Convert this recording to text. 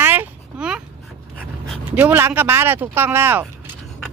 หือ อยู่หลังกระบะแหละถูกต้องแล้ว